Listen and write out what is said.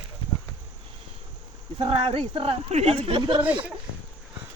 ఇసర్రా రే, ఇసర్రా. రే.